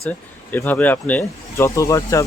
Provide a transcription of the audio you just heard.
এভাবে আপনি যতবার চাবেন।